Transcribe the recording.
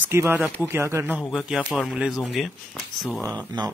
इसके बाद आपको क्या करना होगा, क्या फॉर्मूलेज होंगे। So now.